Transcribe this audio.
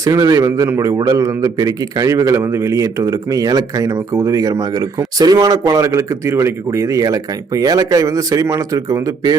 சிறுநீரை வந்து நம்முடைய உடலிலிருந்து பெருக்கி கழிவுகளை வந்து வெளியேற்றுவதற்குமே ஏலக்காய் நமக்கு உதவிகரமாக இருக்கும். செரிமான கோளாறுகளுக்கு தீர்வளிக்கக்கூடியது ஏலக்காய். இப்போ ஏலக்காய் வந்து செரிமானத்திற்கு வந்து